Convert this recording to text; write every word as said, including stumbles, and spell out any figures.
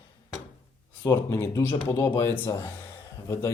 Сорт мені дуже подобається. Видає.